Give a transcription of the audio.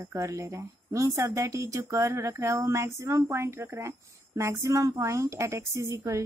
Curve ले रहे हैं। Means of that is जो कर्व रख रहा है वो मैक्सिमम पॉइंट रख रहा है। Maximum point at x is equal.